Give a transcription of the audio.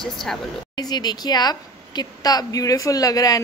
Just have a look. ये देखिए आप कितना ब्यूटीफुल लग रहा है।